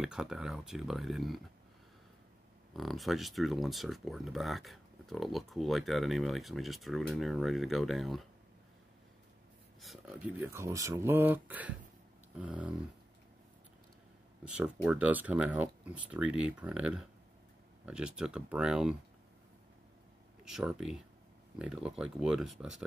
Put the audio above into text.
To cut that out too, but I didn't. So I just threw the one surfboard in the back. I thought it looked cool like that anyway, like somebody just threw it in there and ready to go down. So I'll give you a closer look. The surfboard does come out. It's 3D printed. I just took a brown Sharpie, made it look like wood as best I